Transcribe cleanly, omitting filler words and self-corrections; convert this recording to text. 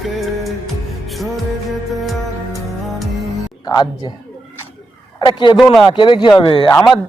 কাজ। আরে কেঁদো না, কেঁদে কি হবে? আমার।